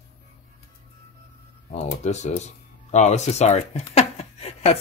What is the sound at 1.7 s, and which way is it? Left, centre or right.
Speech, left.